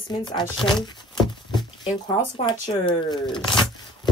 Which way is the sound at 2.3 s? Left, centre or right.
Centre.